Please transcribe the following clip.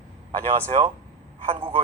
안녕하세요. 한국어.